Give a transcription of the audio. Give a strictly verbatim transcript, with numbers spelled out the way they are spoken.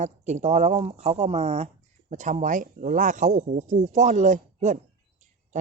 กิ่งตอแล้วก็เขาก็มามาชำไว้แล้วรากเขาโอ้โหฟูฟ่อนเลยเพื่อน